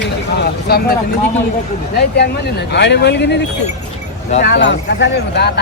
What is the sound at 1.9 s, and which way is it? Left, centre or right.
Speech, left.